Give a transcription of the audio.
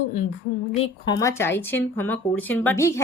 উনি ক্ষমা চাইছেন, ক্ষমা করছেন, বা বিগ।